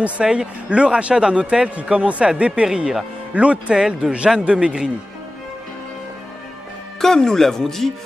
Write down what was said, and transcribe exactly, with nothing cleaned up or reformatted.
Conseil le rachat d'un hôtel qui commençait à dépérir, l'hôtel de Jeanne de Mesgrigny. Comme nous l'avons dit,